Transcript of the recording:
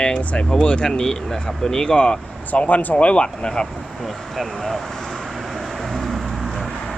งใส่ power แท่นนี้นะครับ ตัวนี้ก็ 2,200 วัตต์นะครับนี่แท่นนะครับ